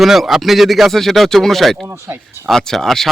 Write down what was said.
আপনি যেদিকে আছেন সেটা হচ্ছে 59। 59। আচ্ছা, আর।